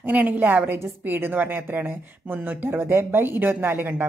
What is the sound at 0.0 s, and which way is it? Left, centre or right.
Speech, right.